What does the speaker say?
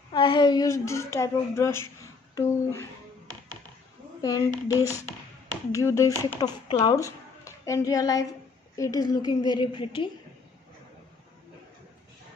I have used this type of brush to paint this, give the effect of clouds. In real life it is looking very pretty.